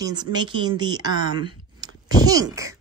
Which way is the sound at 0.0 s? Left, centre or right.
Centre.